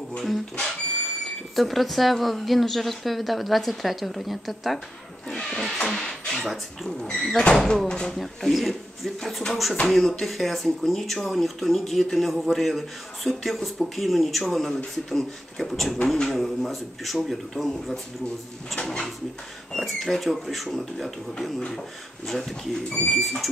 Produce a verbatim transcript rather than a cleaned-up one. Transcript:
Говорять, то, то, То про це він вже розповідав двадцять третього грудня, то так? Про це. двадцять другого. двадцять другого грудня про це. І відпрацювавши зміну тихесенько, нічого, ніхто, ні діти не говорили, все тихо, спокійно, нічого на лиці, там таке почервоніння, мазу. Пішов я додому двадцять другого, звичайно, зміни. двадцять третього прийшов на дев'яту годину і вже такі якісь відчуття.